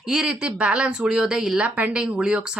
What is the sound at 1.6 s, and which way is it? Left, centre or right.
Speech, right.